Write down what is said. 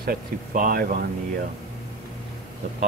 Set to 5 on the.